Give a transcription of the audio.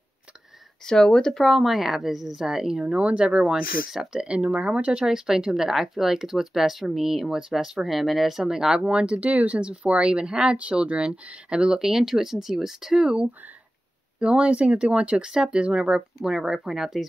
So what the problem I have is that, you know, no one's ever wanted to accept it. And no matter how much I try to explain to him that I feel like it's what's best for me and what's best for him, and it's something I've wanted to do since before I even had children, I've been looking into it since he was 2. The only thing that they want to accept is whenever I point out these